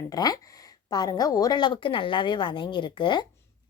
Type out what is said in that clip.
பண்ணுறேன். பாருங்கள், ஓரளவுக்கு நல்லாவே வதங்கியிருக்கு.